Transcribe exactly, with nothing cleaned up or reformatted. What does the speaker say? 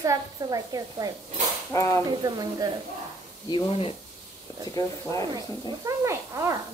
Up to like it's like Um, something good. You want it to go flat or something? What's on my arm?